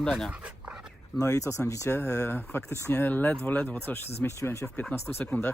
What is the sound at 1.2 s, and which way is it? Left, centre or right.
Speech, left.